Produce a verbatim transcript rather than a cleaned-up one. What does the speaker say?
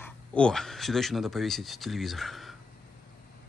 О, сюда еще надо повесить телевизор.